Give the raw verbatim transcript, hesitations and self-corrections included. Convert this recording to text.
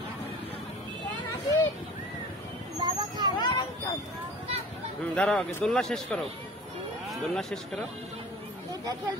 হুম, দাঁড়াও আগে দোলনা শেষ করো, দোলনা শেষ করো। এটা খেলবো।